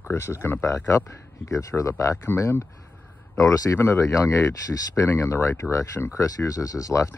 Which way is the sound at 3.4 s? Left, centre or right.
Left.